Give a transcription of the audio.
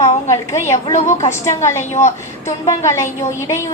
அவங்களுக்கு எவ்வளவோ கஷ்டங்களையும் துன்பங்களையும்.